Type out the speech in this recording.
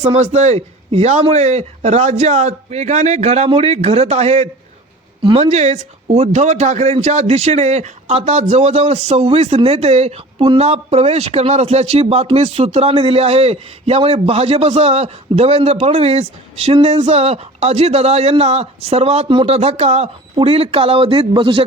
समजतंय. यामुळे राज्यात वेगाने घडामोडी घडत आहेत. म्हणजेच उद्धव ठाकरेंच्या दिशेने आता जवळजवळ 26 नेते पुन्हा प्रवेश करणार असल्याची बातमी सूत्रांनी दिली आहे. यामुळे भाजपसह देवेंद्र फडणवीस, शिंदेसह अजितदादा यांना सर्वात मोठा धक्का पुढील कालावधीत बसू शकतो.